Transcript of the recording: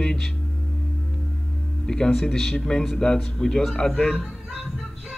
Page. You can see the shipments that we just added.